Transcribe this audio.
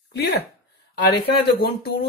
Clear? আর এখানে দেখুন 2।